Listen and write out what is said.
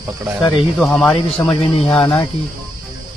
पकड़ा है? सर यही तो हमारी भी समझ में नहीं आना कि।